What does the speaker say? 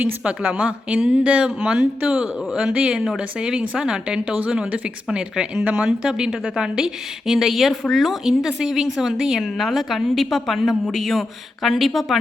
Savings பார்க்கலாமா? இந்த month வந்து என்னோடய சேவிங்ஸாக நான் 10,000 வந்து ஃபிக்ஸ் பண்ணியிருக்கிறேன். இந்த மந்த் அப்படின்றத தாண்டி இந்த இயர் ஃபுல்லும் இந்த சேவிங்ஸை வந்து என்னால் கண்டிப்பாக பண்ண முடியும், கண்டிப்பாக.